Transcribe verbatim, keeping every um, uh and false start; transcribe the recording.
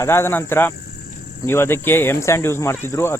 ಅದಾದ ನಂತರ ನೀವು ಅದಕ್ಕೆ M and use ಮಾಡ್ತಿದ್ರು.